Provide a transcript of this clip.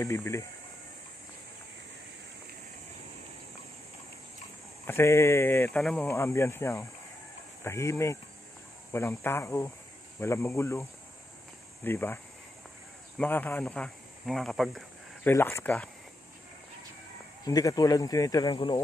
Bibili. Kasi, tanong mo, ambience niya, oh. Tahimik, walang tao, walang magulo. Di ba? Makakaano ka, makakapag-relax ka. Hindi katulad ng tinitiran ko noon.